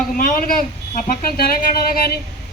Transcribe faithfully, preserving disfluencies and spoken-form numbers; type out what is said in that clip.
మామూలుగా ఆ పక్కన తెలంగాణలో కానీ.